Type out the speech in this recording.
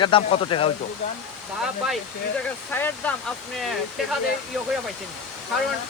এটার দাম কত টাকা হইতো? তা ভাই, এই জায়গার চায়ের দাম আপনি টাকা দিয়ে ইয়ে করে পাইছেন, কারণ।